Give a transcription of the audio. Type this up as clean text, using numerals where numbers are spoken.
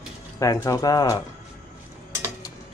แฟนเขาก็